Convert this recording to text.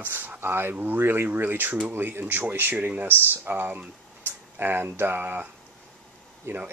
I really, really, truly enjoy shooting this, and you know,